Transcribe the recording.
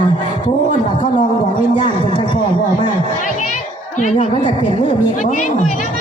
พู้นบัดเขาลองดวงวิญญาณเพิ่นจั่งพ้อบ่มา ย้อนมันจะเปลี่ยนมือมีกบ่